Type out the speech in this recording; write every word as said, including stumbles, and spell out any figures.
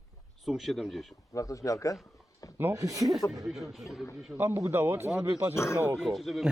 Sum siedemdziesiąt. Ma ktoś miarkę? No. Pan Bóg dał oczy, żeby patrzeć na oko.